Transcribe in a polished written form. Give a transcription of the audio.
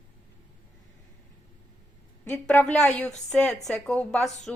Відправляю все це ковбасу.